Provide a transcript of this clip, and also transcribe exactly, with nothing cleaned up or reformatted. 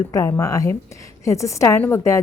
प्रायमा आहे. ह्याचं स्टँड बघते.